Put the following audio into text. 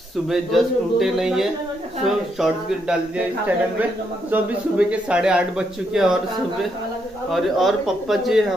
सुबह जस्ट उठे नहीं है, सो शॉर्ट्स भी डाल दिया इस चैनल में। तो अभी सुबह के 8:30 बज चुके हैं और सुबह और पप्पा जी।